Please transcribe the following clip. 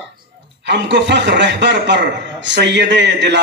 हमको फख्र रहबर पर सैयद।